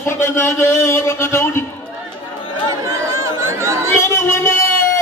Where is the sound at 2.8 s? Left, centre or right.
Right.